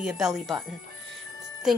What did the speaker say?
Your belly button. Think.